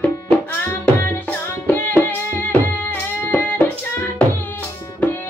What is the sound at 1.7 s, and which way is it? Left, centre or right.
Music, left.